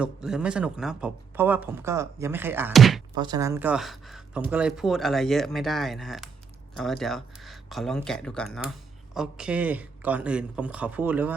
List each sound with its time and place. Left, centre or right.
0.0 s speech: centre
3.2 s speech: centre